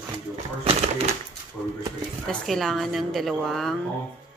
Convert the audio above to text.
Tapos kailangan ng dalawang